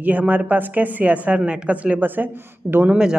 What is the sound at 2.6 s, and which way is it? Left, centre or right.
Speech, right.